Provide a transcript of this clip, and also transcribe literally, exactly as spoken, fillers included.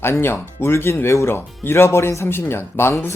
안녕, 울긴 왜 울어, 잃어버린 삼십 년, 망부석.